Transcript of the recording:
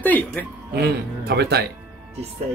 たいよね。うん、食べたい。実際。